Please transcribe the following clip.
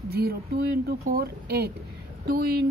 0, 2 into 4 8, 2.